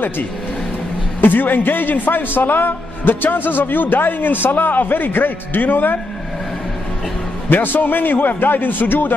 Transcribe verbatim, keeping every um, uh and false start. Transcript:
If you engage in five salah, the chances of you dying in salah are very great. Do you know that? There are so many who have died in sujood.